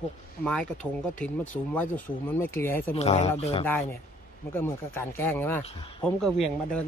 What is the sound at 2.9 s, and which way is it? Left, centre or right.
Speech, centre.